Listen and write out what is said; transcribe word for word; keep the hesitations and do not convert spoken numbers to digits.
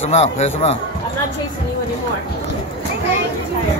Him out. Pass him out. I'm not chasing you anymore.